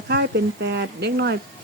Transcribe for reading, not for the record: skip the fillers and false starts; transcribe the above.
คายเป็นแฝดเด็กน้อย